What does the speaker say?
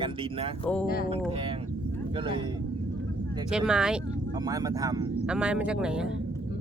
กันดินนะ โอ้ มันแพงก็เลย ใช้ไม้ เอาไม้มาทำ เอาไม้มาจากไหนอะ